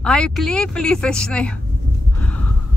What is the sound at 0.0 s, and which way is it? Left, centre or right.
Speech, centre.